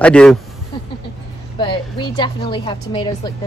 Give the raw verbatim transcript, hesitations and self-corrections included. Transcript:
I do. But we definitely have tomatoes. Look,